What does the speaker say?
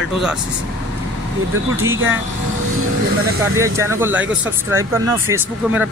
अल्टोज RCC ये बिल्कुल ठीक है। ये मैंने कर दिया। चैनल को लाइक और सब्सक्राइब करना, फेसबुक को मेरा।